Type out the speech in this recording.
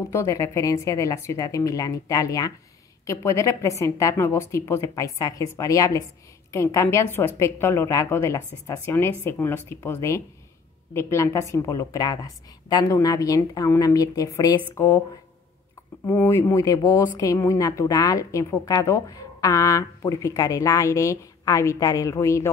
Punto de referencia de la ciudad de Milán, Italia, que puede representar nuevos tipos de paisajes variables, que cambian su aspecto a lo largo de las estaciones según los tipos de plantas involucradas, dando a un ambiente fresco, muy, muy de bosque, muy natural, enfocado a purificar el aire, a evitar el ruido.